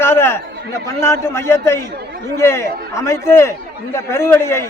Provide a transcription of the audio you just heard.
இந்த பன்னாட்டு மையத்தை இங்கே அமைத்து இந்த பெருவெளியை.